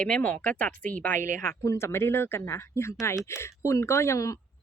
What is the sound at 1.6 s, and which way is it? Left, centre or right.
Speech, left.